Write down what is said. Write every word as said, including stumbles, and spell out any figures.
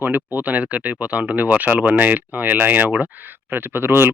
పూత అనేది కట్ అయిపోతూ ఉంటుంది. వర్షాలు పడినా ఎలా అయినా కూడా ప్రతి పది రోజులు.